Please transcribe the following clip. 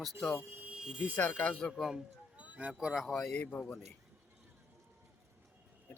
সমস্ত বিচার কার্যক্রম করা হয় এই ভবনে।